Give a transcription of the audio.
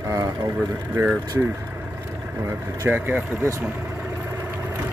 Over there too. We'll have to check after this one.